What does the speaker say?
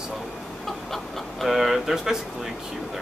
So there's basically a queue there.